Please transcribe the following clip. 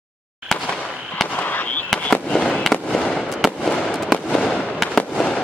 Sí.